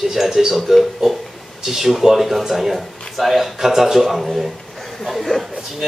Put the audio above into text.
接下来这首歌，哦，这首歌你敢知影？知啊。较早足红的呢。真的。